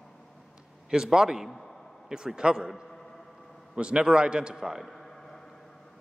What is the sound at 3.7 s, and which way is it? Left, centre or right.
A man's voice, centre.